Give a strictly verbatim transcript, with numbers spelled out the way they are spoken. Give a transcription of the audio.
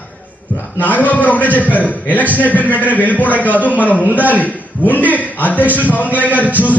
నాగబాబు గారు ఒకటే చెప్పారు, ఎలక్షన్ అయిపోయిన వెంటనే వెళ్ళిపోవడం కాదు, మనం ఉండాలి. ఉండి అధ్యక్షులు పవన్ కళ్యాణ్ గారు చూసి.